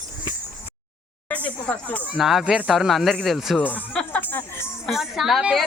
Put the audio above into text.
చెప్పు ఫస్ట్. నా పేరు తరుణ్, అందరికీ తెలుసు. నా పేరు.